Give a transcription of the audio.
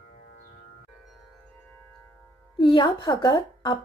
या भागात.